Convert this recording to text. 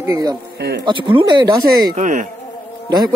Iki kan. Aja gulune ndase. Tuh ya. Ndase.